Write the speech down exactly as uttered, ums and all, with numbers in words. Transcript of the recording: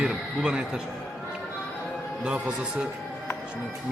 Yerim. Bu bana yeter. Daha fazlası şimdi.